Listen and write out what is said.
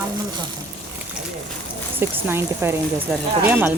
695 ரேஞ்சஸில் இருக்கக்கூடிய.